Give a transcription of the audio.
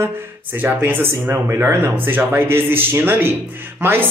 Você já pensa assim, não, melhor não. Você já vai desistindo ali. Mas